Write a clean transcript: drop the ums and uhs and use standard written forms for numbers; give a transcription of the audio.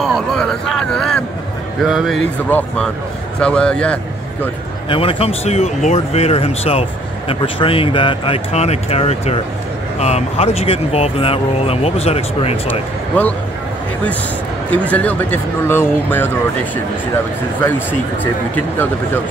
Look at the size of them. You know what I mean? He's the Rock, man. So, yeah, good. And when it comes to Lord Vader himself and portraying that iconic character, how did you get involved in that role, and what was that experience like? Well, it was a little bit different than all my other auditions, you know, because it was very secretive. We didn't know the production.